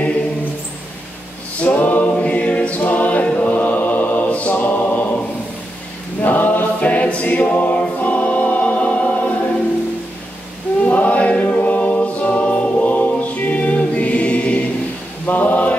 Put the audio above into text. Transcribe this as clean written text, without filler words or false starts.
So here's my love song, not fancy or fine. Lida Rose, oh, won't you be my